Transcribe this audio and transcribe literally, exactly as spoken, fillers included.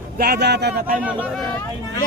जा जा आता आता काय म्हणत.